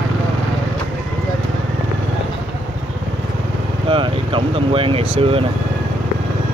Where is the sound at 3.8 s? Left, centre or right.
Right.